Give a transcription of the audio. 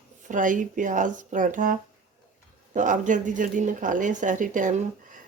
Fry प्याज पराठा। तो आप जल्दी जल्दी निकालें, सहरी टाइम।